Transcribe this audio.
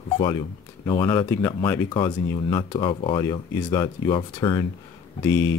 volume. Now another thing that might be causing you not to have audio is that you have turned the